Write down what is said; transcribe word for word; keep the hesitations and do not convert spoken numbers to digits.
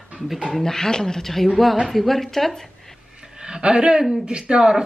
Бид энэ хаалга малгаж байгаа юу байгаа, юу харагдаж байгаа. Орой гэртээ орох.